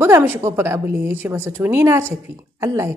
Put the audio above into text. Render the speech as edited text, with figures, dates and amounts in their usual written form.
Buga mishi ƙofar Abule ya ce masa, "To ni na tafi, Allah ya."